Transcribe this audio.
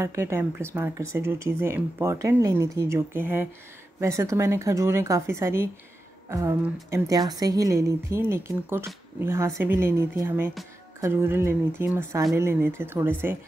Market, empress market से जो चीज़ें इम्पॉर्टेंट लेनी थी, जो कि है, वैसे तो मैंने खजूरें काफ़ी सारी इम्तियाज़ से ही ले ली थी, लेकिन कुछ यहाँ से भी लेनी थी हमें, खजूरें लेनी थी, मसाले लेने थे थोड़े से।